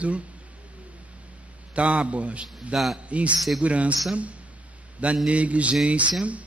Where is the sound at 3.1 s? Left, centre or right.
Right.